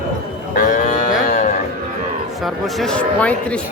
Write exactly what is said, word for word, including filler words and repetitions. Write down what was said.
এটা সর্বশেষ পঁয়ত্রিশ।